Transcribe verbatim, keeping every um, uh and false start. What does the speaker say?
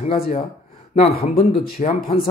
마찬가지야. 난 한 번도 치안 판사.